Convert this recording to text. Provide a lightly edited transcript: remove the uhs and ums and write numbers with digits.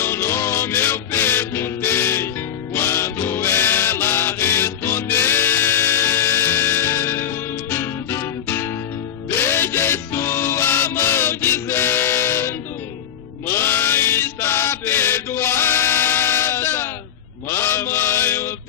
Nome eu perguntei, quando ela respondeu. Beijei sua mão dizendo: mãe está perdoada, mamãe.